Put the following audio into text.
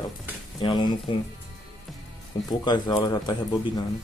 Tem aluno com poucas aulas já está rebobinando.